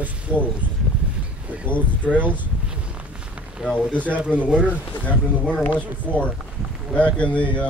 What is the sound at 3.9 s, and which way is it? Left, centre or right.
Speech, right.